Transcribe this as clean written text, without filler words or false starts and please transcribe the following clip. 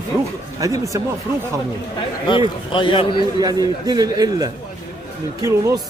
فروخ هذه بنسموها فروخ هامور. صغيرة. يعني اتنين الا من كيلو ونص.